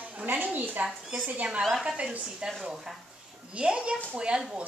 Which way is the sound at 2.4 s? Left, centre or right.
Centre.